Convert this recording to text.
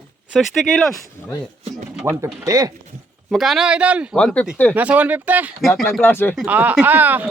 60 kilos. 150. Magkano, idol? 150. Nasa 150? Lahat ng klase. Ah.